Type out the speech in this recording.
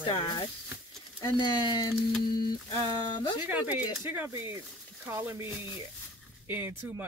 Stash. And then she gonna be calling me in 2 months.